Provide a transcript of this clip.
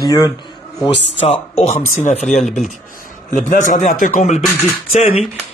1,056,000 ريال البلدي. البنات غادي نعطيكم البلدي الثاني.